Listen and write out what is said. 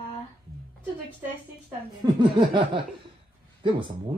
ちょっと期待してきたんだよね。でもさ、